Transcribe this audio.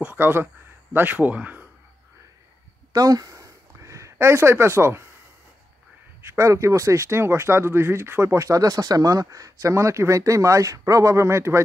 Por causa das forras. Então, é isso aí, pessoal. Espero que vocês tenham gostado dos vídeos que foi postado essa semana. Semana que vem tem mais. Provavelmente vai